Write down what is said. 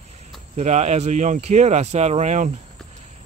That I, as a young kid, I sat around.